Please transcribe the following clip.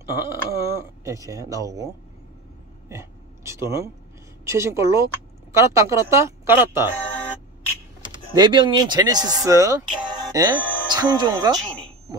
이렇게 나오고, 예, 지도는 최신 걸로 깔았다 안 깔았다? 깔았다. 내병님 제네시스, 예? 창조인가? 뭐.